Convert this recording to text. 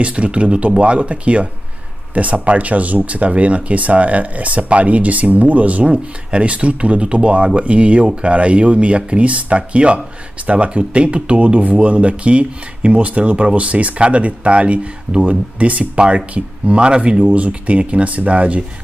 Estrutura do toboágua tá aqui, ó. Dessa parte azul que você tá vendo aqui, essa parede, esse muro azul, era a estrutura do toboágua. E eu, cara, eu e a Cris tá aqui, ó, estava aqui o tempo todo voando daqui e mostrando para vocês cada detalhe desse parque maravilhoso que tem aqui na cidade.